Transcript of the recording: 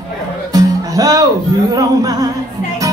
I hope you don't mind.